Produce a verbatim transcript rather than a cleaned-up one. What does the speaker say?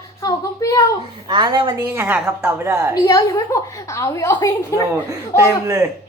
เขาก็เปรี้ยว อ่าในวันนี้ยังหาคำตอบไม่ได้ เดี๋ยวยังไม่หมดเอาพี่โอยัง โอ้เต็มเลย